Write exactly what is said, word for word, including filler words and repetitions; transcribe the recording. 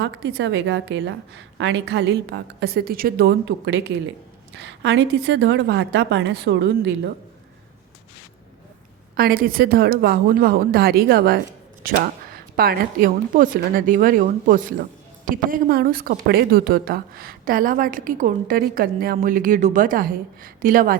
भाग तिचा वेगळा केला आणि खालील भाग असे तिचे दोन तुकडे केले आणि तिचं धड वाहता पाण्यात सोडून दिलं. आणि तिचे धड वाहून वाहून धारी गावाच्या पाण्यात येऊन पोचलं, नदीवर येऊन पोचलं. तिथे एक माणूस कपडे धुत होता. त्याला वाटलं की कोणतरी कन्या, मुलगी डुबत आहे, तिला वा.